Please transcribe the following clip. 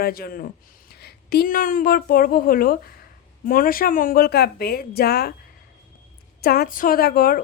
জন্য। 3 নম্বর পর্ব হলো মনসা মঙ্গল কাব্যে, যা চাঁদ সদাগর।